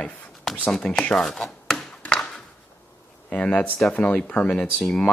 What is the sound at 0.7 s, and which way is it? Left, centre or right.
Speech, centre.